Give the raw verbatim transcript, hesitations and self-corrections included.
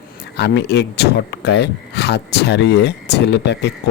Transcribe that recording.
আমি এক ঝটকায় হাত ছাড়িয়ে ছেলেটাকে।